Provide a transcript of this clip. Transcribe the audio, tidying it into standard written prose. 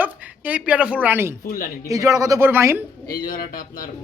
এই পেয়ারটা full running. Full running. এই জোড়া কত পড়বে মাহিম? এই জোড়াটা আপনার।